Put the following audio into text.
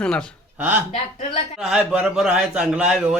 सांगणार? हा. डॉक्टरला. आहे, बरोबर आहे, चांगला आहे, व्यवस्थित.